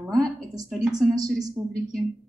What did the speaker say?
Это столица нашей республики.